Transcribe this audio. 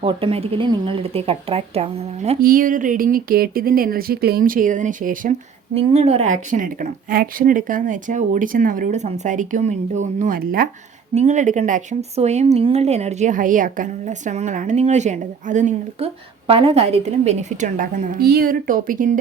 Automatically നിങ്ങളുടെ അടുത്തേക്ക് attract ആവുന്നതാണ്. ഈ ഒരു റീഡിങ് കേട്ടിതിന്റെ എനർജി ക്ലെയിം ചെയ്തതിന് ശേഷം നിങ്ങളൊരു ആക്ഷൻ എടുക്കണം. ആക്ഷൻ എടുക്കാന്ന് വെച്ചാൽ ഓടിച്ചെന്ന് അവരോട് സംസാരിക്കുകയോ മിണ്ടോ ഒന്നുമല്ല. നിങ്ങളെടുക്കേണ്ട ആക്ഷൻ സ്വയം നിങ്ങളുടെ എനർജിയെ ഹൈ ആക്കാനുള്ള ശ്രമങ്ങളാണ് നിങ്ങൾ ചെയ്യേണ്ടത്. അത് നിങ്ങൾക്ക് പല കാര്യത്തിലും ബെനിഫിറ്റ് ഉണ്ടാക്കുന്നതാണ്. ഈ ഒരു ടോപ്പിക്കിന്റെ.